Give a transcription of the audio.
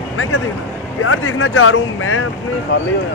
मैं क्या देखना, प्यार देखना चाह रहा हूँ मैं अपने। खाली।